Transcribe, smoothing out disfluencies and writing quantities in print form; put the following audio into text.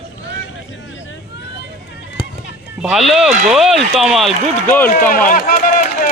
ভালো গোল তমাল, গুড গোল তমাল।